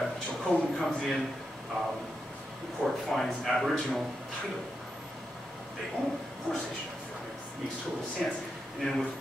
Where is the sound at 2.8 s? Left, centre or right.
Centre.